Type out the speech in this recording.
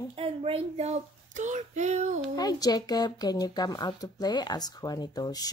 And ring the doorbell. Hi, Jacob. Can you come out to play? Asked Juanito.